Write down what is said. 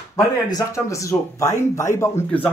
Weil wir ja gesagt haben, das ist so Wein, Weiber und Gesang.